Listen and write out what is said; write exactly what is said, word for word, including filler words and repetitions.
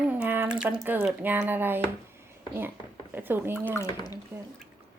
งานวันเกิดงานอะไร เนี่ยสูตรง่ายๆค่ะเพื่อนๆ